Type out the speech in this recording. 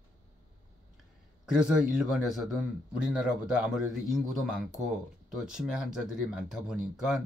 그래서 일본에서는 우리나라보다 아무래도 인구도 많고 또 치매 환자들이 많다 보니까.